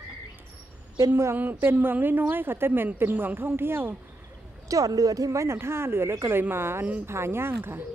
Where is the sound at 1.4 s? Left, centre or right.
Right.